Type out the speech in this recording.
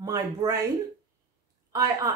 My brain, I